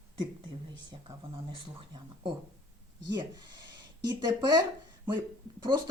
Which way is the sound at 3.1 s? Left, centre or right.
Centre.